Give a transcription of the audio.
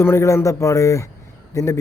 മണികൾ എന്താ പാട്? ഇതിന്റെ.